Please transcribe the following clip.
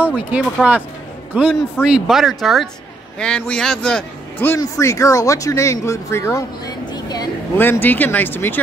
We came across gluten-free butter tarts, and we have the gluten-free girl. What's your name, gluten-free girl? Lynn Deacon. Lynn Deacon, nice to meet you.